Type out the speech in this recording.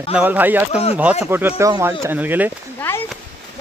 नवल भाई यार तुम बहुत सपोर्ट करते हो हमारे चैनल के लिए।